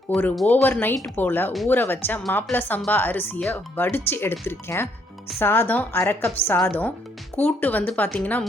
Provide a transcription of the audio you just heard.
ஒரு over night போல் ஊற வச்ச மாப்பிள்ளை சம்பா அரிசியை வடித்து எடுத்திருக்கேன். சாதம் அரை கப் சாதம், கூட்டு வந்து பார்த்திங்கன்னா.